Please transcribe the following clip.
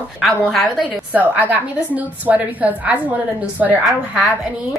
I won't have it later. So I got me this new sweater because I just wanted a new sweater. I don't have any.